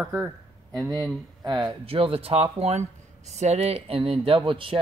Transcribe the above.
And then drill the top one, set it, and then double check.